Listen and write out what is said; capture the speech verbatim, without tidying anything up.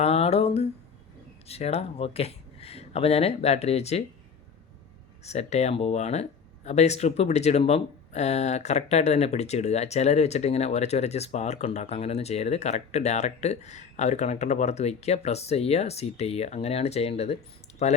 ആടോ ഒന്ന് ഷേടാ. ഓക്കെ, അപ്പോൾ ഞാൻ ബാറ്ററി വെച്ച് സെറ്റ് ചെയ്യാൻ പോവുകയാണ്. അപ്പോൾ ഈ സ്ട്രിപ്പ് പിടിച്ചിടുമ്പം കറക്റ്റായിട്ട് തന്നെ പിടിച്ചിടുക. ചിലർ വെച്ചിട്ട് ഇങ്ങനെ ഉരച്ചുരച്ച് സ്പാർക്ക് ഉണ്ടാക്കും. അങ്ങനെയൊന്നും ചെയ്യരുത്. കറക്റ്റ് ഡയറക്റ്റ് ആ ഒരു കണക്ടറിന്റെ പുറത്ത് വയ്ക്കുക, പ്രസ് ചെയ്യുക, സീറ്റ് ചെയ്യുക, അങ്ങനെയാണ് ചെയ്യേണ്ടത്. പല.